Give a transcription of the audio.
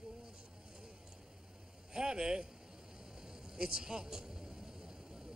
Hattie. It's hot.